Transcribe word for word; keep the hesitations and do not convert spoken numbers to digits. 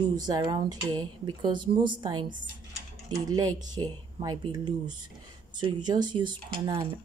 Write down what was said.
Loose around here, because most times the leg here might be loose, so you just use spanner and